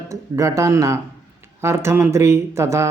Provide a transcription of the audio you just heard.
गटांना अर्थमंत्री तथा.